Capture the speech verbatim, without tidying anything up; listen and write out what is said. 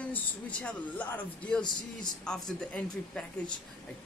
Which have a lot of D L Cs after the entry package, like.